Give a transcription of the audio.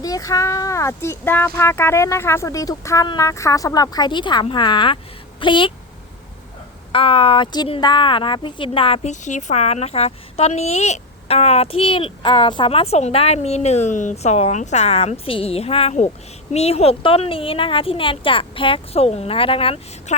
ดีค่ะ จิดาภาการ์เด้นนะคะ สวัสดีทุกท่านนะคะสำหรับใครที่ถามหาพริก จินดานะคะพริกจินดาพริกชี้ฟ้านะคะ ตอนนี้ ที่สามารถส่งได้มี 1 2 3 4 5 6 มี 6 ต้นนี้นะคะ ที่แนนจะแพ็คส่งนะคะ ดังนั้นใคร